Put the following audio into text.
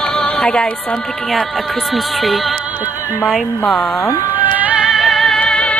Hi guys, so I'm picking out a Christmas tree with my mom.